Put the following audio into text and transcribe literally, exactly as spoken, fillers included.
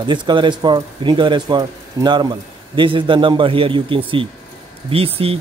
This color is for green color is for normal. This is the number here you can see B C.